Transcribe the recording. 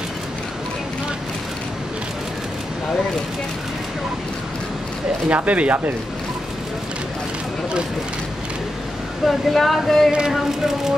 यहाँ पे भी, यहाँ पे भी। पगला गए हैं हम प्रमोद।